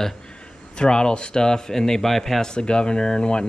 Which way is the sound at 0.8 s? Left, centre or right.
Centre.